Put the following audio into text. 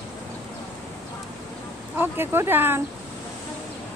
Okay, go down.